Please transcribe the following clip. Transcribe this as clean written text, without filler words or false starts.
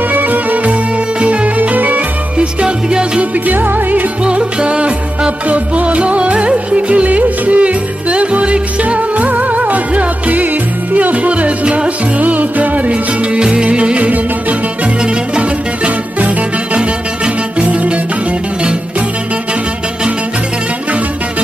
Της καρδιάς μου πια η πόρτα απ' το πόνο έχει κλείσει, δεν μπορεί ξανά αγάπη δυο φορές να σου χαρίσει.